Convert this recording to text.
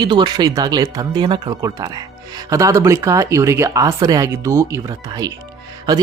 5 ವರ್ಷ ಇದ್ದಾಗಲೇ ತಂದೆಯನ್ನ ಕಳ್ಕೊಳ್ತಾರೆ. ಅದಾದ ಬಳಿಕ ಇವರಿಗೆ ಆಸರೆ ಆಗಿದ್ದು ಇವರ ತಾಯಿ.